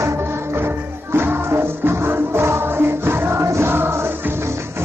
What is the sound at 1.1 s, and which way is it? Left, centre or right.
Music, right.